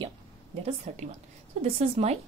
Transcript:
That is 31. So this is my